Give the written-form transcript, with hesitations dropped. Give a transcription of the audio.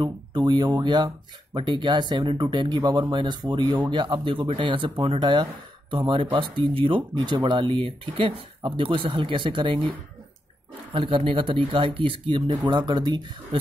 2 ये हो गया, बटे क्या है 7 इंटू 10 की पावर -4 ये हो गया। अब देखो बेटा यहाँ से पॉइंट हटाया तो हमारे पास 3 जीरो नीचे बढ़ा लिए, ठीक है। अब देखो इसे हल कैसे करेंगे। हल करने का तरीका है कि इसकी हमने गुणा कर दी।